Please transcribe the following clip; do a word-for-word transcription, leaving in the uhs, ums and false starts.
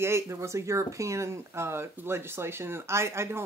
There was a European uh, legislation, and I, I don't.